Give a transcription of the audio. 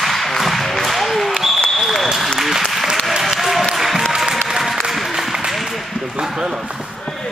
Ska inte du spela?